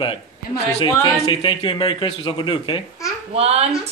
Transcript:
Back. So say thank you and Merry Christmas, Uncle Duke, okay? 1,